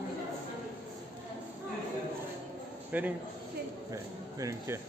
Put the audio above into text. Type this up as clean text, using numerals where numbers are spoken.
بریم. بریم که.